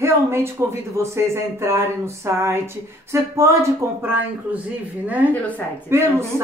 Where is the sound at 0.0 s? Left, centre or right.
Right.